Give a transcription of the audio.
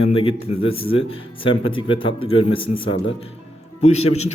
Yanına gittiğinizde sizi sempatik ve tatlı görmesini sağlar. Bu işlem için